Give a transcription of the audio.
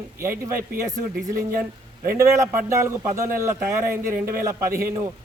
85 PS diesel engine, 2014 10వ నెలలో తయారైంది. 2015.